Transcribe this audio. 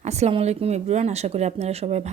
আসসালামু আলাইকুম এভরিওয়ান, আশা করি আপনারা সবাই।